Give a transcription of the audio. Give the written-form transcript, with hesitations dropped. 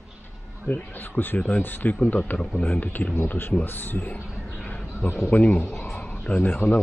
で、少し枝にしていくんだったらこの辺で切り戻しますし、まあ、ここにも来年花